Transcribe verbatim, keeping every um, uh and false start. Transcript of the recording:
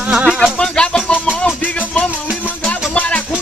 Diga mangaba, mamão, diga mamão e mangaba, maracujá.